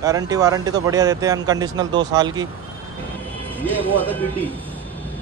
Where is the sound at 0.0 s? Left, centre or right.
Centre.